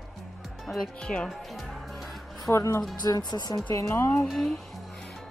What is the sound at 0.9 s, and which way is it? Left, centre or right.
Speech, centre.